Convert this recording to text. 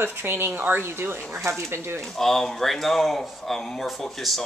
Of training are you doing or have you been doing? Right now, I'm more focused